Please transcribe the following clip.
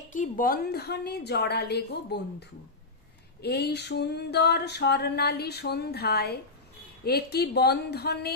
কি বন্ধনে জড়ালে গো বন্ধু, এই সুন্দর স্বর্ণালী সন্ধ্যায় একই বন্ধনে।